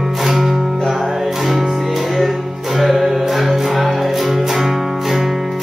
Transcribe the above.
ได้ยินเสียงเธอไหม